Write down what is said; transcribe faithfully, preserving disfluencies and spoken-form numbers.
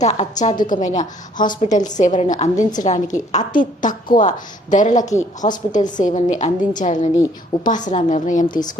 అత్యాధునికమైన hospital సేవలను అందించడానికి, అతి తక్కువ ధరలకి హాస్పిటల్ సేవల్ని అందించాలని ఉపాసన నిర్ణయం తీసుకుంది.